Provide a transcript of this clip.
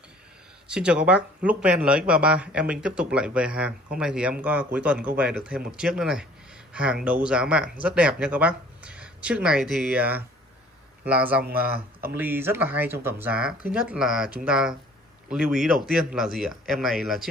Xin chào các bác, Luxman LX33 em mình tiếp tục lại về hàng. Hôm nay thì em có cuối tuần có về được thêm một chiếc nữa này. Hàng đấu giá mạng rất đẹp nha các bác. Chiếc này thì là dòng âm ly rất là hay trong tầm giá. Thứ nhất là chúng ta lưu ý đầu tiên là gì ạ? Em này là chiếc